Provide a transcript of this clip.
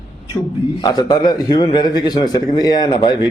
24। আচ্ছা, তাহলে human verification হয়েছে, এটা কিন্তু এআই না ভাই।